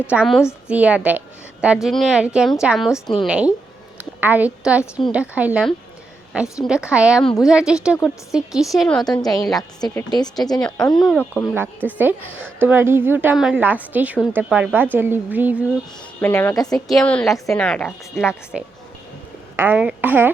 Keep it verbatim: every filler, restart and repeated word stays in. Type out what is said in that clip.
চামচ দিয়া দেয়, তার জন্য আর কি আমি চামচ নিই নাই। আর একটু আইসক্রিমটা খাইলাম। আইসক্রিমটা খাইয়া আমি বোঝার চেষ্টা করতেছি কিসের মতন জানি লাগছে, একটা টেস্টটা যেন অন্যরকম লাগতেছে। তোমরা রিভিউটা আমার লাস্টেই শুনতে পারবা যে রিভিউ মানে আমার কাছে কেমন লাগছে না লাগছে। আর হ্যাঁ।